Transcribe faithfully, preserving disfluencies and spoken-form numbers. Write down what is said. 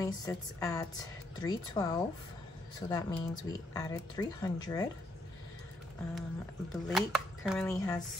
Sits at three twelve, so that means we added three hundred. Um, Blake currently has